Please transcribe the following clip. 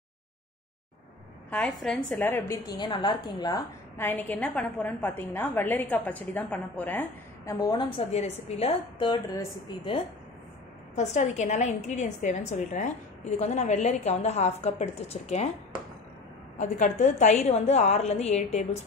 Hi friends, எல்லோரும் எப்படி இருக்கீங்க? நல்லா இருக்கீங்களா? நான் இன்றைக்கி என்ன பண்ண போகிறேன்னு பார்த்தீங்கன்னா வெள்ளரிக்காய் பச்சடி தான் பண்ண போகிறேன். நம்ம ஓணம் சத்யா ரெசிபியில் தேர்ட் ரெசிபி இது. ஃபஸ்ட்டு அதுக்கு என்னெல்லாம் இன்க்ரீடியன்ஸ் தேவைன்னு சொல்லிடுறேன். இதுக்கு வந்து நான் வெள்ளரிக்காய் வந்து ஹாஃப் கப் எடுத்து வச்சுருக்கேன். அதுக்கு அடுத்தது தயிர் வந்து 6லேருந்து 7 டேபிள்.